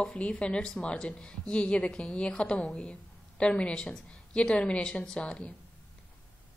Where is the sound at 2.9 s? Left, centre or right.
Centre.